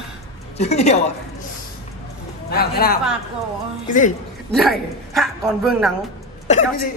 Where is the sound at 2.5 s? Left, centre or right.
Left.